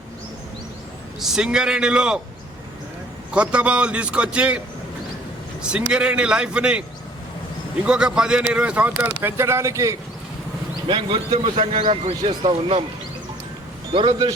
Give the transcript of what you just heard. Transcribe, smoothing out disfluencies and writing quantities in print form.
సింగరేణిలో కొత్త బావులు తీసుకొచ్చి సింగరేణి లైఫ్ని ఇంకొక 15-20 సంవత్సరాలు పెంచడానికి మేము గుర్తింపు సంఘంగా కృషి చేస్తూ ఉన్నాం.